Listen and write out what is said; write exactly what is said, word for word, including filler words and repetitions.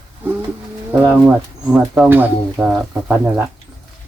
อืม แต่ว่างวดงวดต้องงวดนี่ก็ก็ฝันแล้วล่ะ